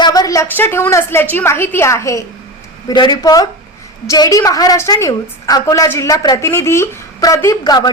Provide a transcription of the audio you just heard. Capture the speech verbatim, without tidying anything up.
यावर लक्ष ठेवून असल्याची माहिती आहे. Bureau report, J D Maharashtra news, Akola जिल्हा प्रतिनिधी प्रदीप गावंडे.